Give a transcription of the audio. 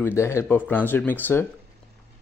With the help of transit mixer.